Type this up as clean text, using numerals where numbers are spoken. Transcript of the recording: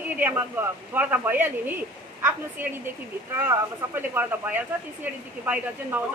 एरियामा गर्दा भइहाल्यो नि, आफ्नो सिँढीदेखि भित्र अब सबैले गर्दा भइहाल्छ, त्यो सिँढीदेखि बाहिर चाहिँ।